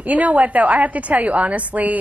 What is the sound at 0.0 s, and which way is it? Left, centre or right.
A woman's voice, right.